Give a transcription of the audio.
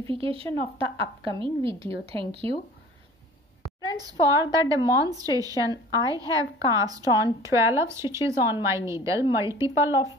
Notification of the upcoming video. Thank you. Friends, for the demonstration I have cast on 12 stitches on my needle, multiple of